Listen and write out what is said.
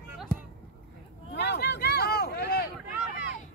Go, go, go!